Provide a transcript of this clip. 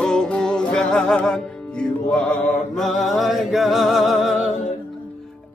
Oh God, you are my God.